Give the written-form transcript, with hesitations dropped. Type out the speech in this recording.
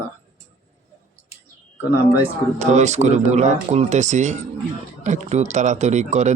এখন আমরা স্ক্রু তো স্ক্রুগুলো খুলতেছি, একটু তাড়াতাড়ি করে।